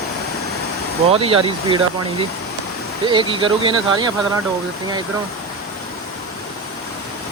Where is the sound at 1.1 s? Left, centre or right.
Centre.